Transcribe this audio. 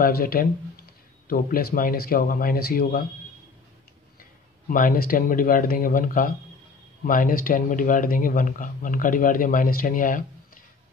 5 से 10, तो plus minus क्या होगा, माइनस ही होगा। -10 में डिवाइड देंगे 1 का, -10 में डिवाइड देंगे 1 का, 1 का डिवाइड दिया -10 ही आया।